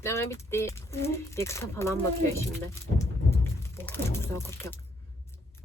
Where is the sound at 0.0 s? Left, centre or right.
Centre.